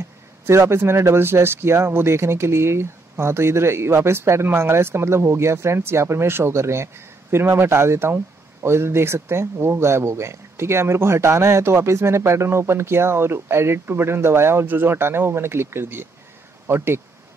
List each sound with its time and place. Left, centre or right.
0.5 s speech: right